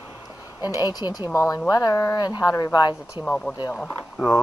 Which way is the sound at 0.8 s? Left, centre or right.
Left.